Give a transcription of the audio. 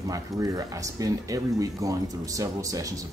My career, I spend every week going through several sessions of